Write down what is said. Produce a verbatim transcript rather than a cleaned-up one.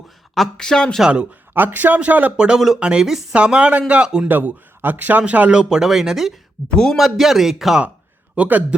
అక్షాంశాలు. అక్షాంశాల పొడవులు అనేవి సమానంగా ఉండవు. అక్షాంశాల్లో పొడవైనది భూమధ్య రేఖ. ఒక.